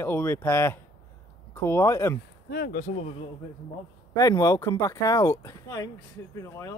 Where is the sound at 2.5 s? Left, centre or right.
Left.